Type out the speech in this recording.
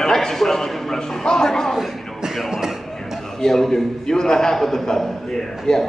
Next question. Like I'm rushing. You know, we got a lot of hands up. Yeah, we do. You in the hat with the feather. Yeah. Yeah.